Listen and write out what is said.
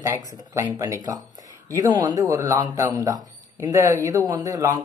Tax claim பண்ணிக்கலாம். இதுவும் வந்து ஒரு லாங் டேர்ம் தான். இதுவும் வந்து லாங்.